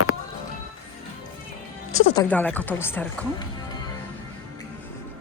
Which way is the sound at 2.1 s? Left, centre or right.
Centre.